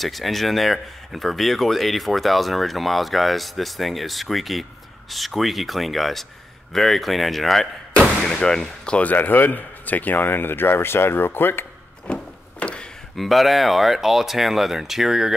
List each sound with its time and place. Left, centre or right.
0.0 s speech: centre
8.3 s speech: centre
9.0 s speech: left
12.1 s a sound: left
13.1 s speech: centre